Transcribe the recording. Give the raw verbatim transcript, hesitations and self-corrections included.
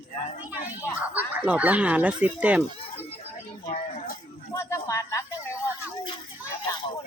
รอบละห้าละสิบแต้ม